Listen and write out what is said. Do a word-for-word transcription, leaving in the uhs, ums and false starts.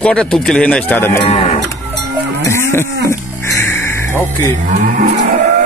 Corta tudo que ele vê na estrada mesmo. Ok.